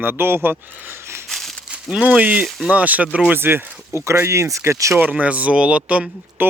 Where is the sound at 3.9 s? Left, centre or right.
Right.